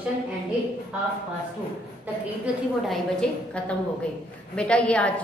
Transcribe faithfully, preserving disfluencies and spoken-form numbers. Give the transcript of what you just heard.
Ended half past two. तकरीब जो थी वो ढाई बजे ख़त्म हो गई। बेटा, ये आज।